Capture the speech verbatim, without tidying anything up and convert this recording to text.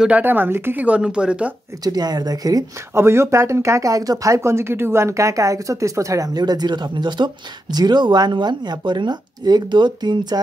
यो डाटामा हामीले के के गर्नु पर्यो त एकचोटि यहाँ हेर्दाखेरि अब यो प्याटर्न कहाँ कहाँ आएको छ, five consecutive one कहाँ कहाँ आएको छ, त्यस पछाडि हामीले एउटा जिरो थप्ने, जस्तो zero one one यहाँ परेन, एक दुई तिन चार।